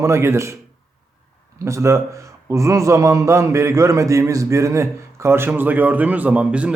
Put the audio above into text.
Gelir. Mesela uzun zamandan beri görmediğimiz birini karşımızda gördüğümüz zaman bizim de